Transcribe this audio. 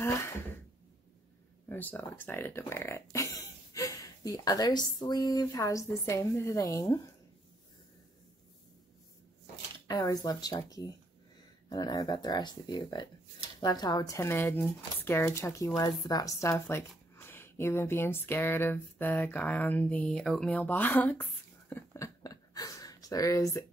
I'm so excited to wear it. The other sleeve has the same thing. I always loved Chucky. I don't know about the rest of you, but I loved how timid and scared Chucky was about stuff, like even being scared of the guy on the oatmeal box. So there is